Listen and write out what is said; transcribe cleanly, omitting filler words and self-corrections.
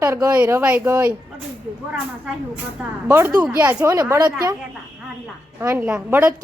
ગઈ, રવાઈ ગઈ. બધું ગયું. ગોરામાં સાહ્યું કરતા. બળદું ગયા જો ને, બળદ ક્યાં? હાંડલા. હાંડલા બળદ.